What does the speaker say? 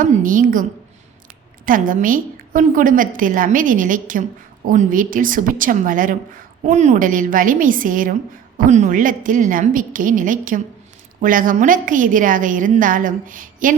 நீங்கும். தங்கமே, உன் குடும்பத்தில் அமைதி நிலைக்கும். உன் வீட்டில் சுபிட்சம் வளரும். உன் உடலில் வலிமை சேரும். உன் உள்ளத்தில் நம்பிக்கை நிலைக்கும். உலகம் உனக்கு எதிராக இருந்தாலும் என்